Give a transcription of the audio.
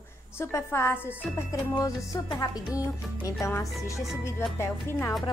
Super fácil, super cremoso, super rapidinho. Então assiste esse vídeo até o final para